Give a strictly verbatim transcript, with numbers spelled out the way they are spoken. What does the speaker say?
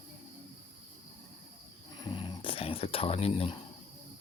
แสงสะท้อนนิดนึง